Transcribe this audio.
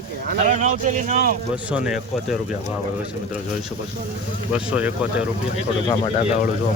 હાલો, 9 થેલી 9. 271 રૂપિયા ભાવ આવ્યો છે મિત્રો, જોઈ શકો છો, 271 રૂપિયા. થોડુંક આમાં ડાઘાવાળું જોવા.